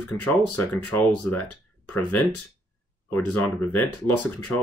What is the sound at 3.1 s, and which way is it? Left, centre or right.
Speech, centre.